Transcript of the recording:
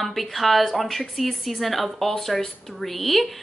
Because on Trixie's season of All Stars 3,